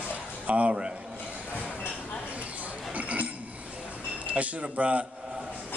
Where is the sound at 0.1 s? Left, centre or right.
Right.